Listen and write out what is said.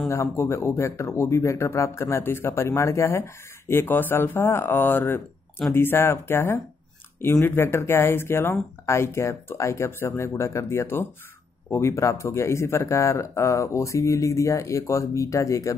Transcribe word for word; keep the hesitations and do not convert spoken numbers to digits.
हमको O vector O B vector प्राप्त करना है, तो इसका परिमाण क्या है, ए कॉस अल्फा, और दिशा क्या है, यूनिट वेक्टर क्या है इसके अलोंग, आई कैप, तो आई कैप से हमने गुणा कर दिया तो ओ बी प्राप्त हो गया। इसी प्रकार ओ सी भी लिख दिया, A cos beta j cap.